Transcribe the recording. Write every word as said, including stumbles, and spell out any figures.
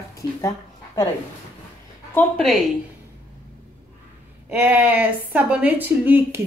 Aqui, tá? Peraí. Comprei é, sabonete líquido.